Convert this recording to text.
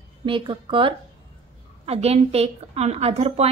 Make a curve. Again take on other point.